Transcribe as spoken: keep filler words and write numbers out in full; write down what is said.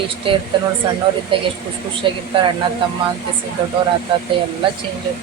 ಇಷ್ಟೇ ಇರ್ತಾರೆ ನೋಡಿ. ಸಣ್ಣವ್ರಿದ್ದಾಗ ಎಷ್ಟು ಖುಷಿ ಖುಷಿಯಾಗಿರ್ತಾರೆ ಅಣ್ಣ ತಮ್ಮ ಅಂತ. ದೊಡ್ಡವ್ರು ಆತ ಆತ ಎಲ್ಲ ಚೇಂಜ್.